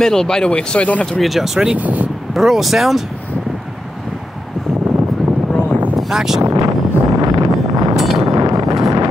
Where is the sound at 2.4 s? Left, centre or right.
Centre.